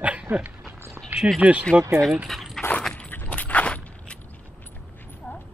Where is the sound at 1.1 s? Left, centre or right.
Right.